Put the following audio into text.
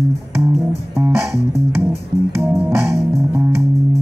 (no speech)